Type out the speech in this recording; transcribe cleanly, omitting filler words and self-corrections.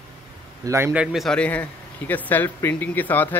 Limelight में सारे हैं, ठीक है, सेल्फ प्रिंटिंग के साथ है।